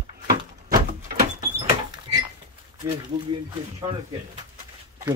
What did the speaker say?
Pies zgubiłem pierścionek jeden.